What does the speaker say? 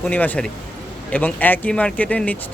পূর্ণিমা শাড়ি। এবং একই মার্কেটের নিচ।